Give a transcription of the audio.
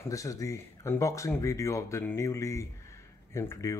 This is the unboxing video of the newly introduced